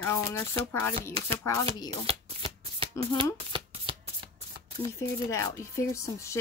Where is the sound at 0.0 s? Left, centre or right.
Centre.